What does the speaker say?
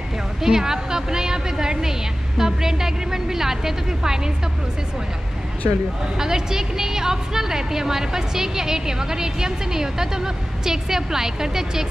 हो, ठीक है, आपका अपना यहाँ पे घर नहीं है तो आप रेंट एग्रीमेंट भी लाते हैं तो फिर फाइनेंस का प्रोसेस हो जाता है। चलिए, अगर चेक नहीं है, ऑप्शनल रहती है हमारे पास चेक या एटीएम। अगर एटीएम से नहीं होता तो हम लोग चेक से अप्लाई करते हैं, चेक।